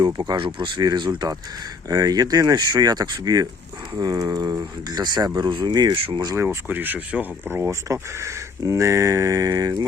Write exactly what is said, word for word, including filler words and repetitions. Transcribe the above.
Покажу про свій результат. Е, Єдине, що я так собі е, для себе розумію, що, можливо, скоріше всього, просто не.